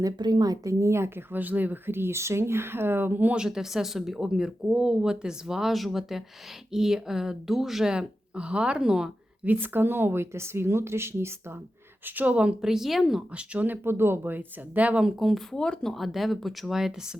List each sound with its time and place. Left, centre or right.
0.6 s speech: right
1.3 s speech: right
3.3 s speech: centre
7.9 s speech: right
9.4 s speech: right
12.0 s speech: right
12.6 s speech: centre
13.3 s speech: right
13.7 s speech: right
14.8 s speech: right
15.5 s speech: centre
15.9 s speech: centre